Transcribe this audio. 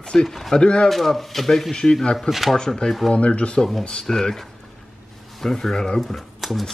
See, I do have a baking sheet and I put parchment paper on there just so it won't stick. I'm gonna figure out how to open it. So let me